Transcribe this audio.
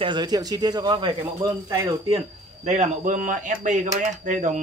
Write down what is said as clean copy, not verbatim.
Sẽ giới thiệu chi tiết cho các bác về cái mẫu bơm tay đầu tiên. Đây là mẫu bơm SB các bác nhé. Đây đồng.